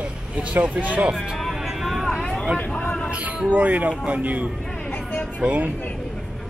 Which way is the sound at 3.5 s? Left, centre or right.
Right.